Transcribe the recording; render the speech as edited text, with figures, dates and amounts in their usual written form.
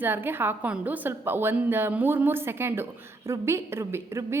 ಜಾರ್ಗೆ ಹಾಕ್ಕೊಂಡು ಸ್ವಲ್ಪ ಒಂದು 3-3 ಸೆಕೆಂಡು ರುಬ್ಬಿ ರುಬ್ಬಿ ರುಬ್ಬಿ.